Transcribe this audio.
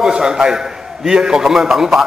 嘅上帝呢一個咁樣等法。